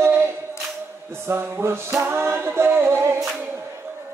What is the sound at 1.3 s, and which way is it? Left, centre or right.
A capella, right.